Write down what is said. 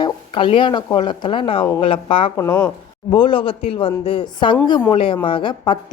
கல்யாண கோலத்தில் நான் உங்களை பார்க்கணும். பூலோகத்தில் வந்து சங்கு மூலியமாக 10